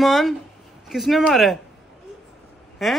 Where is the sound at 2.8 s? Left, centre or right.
Centre.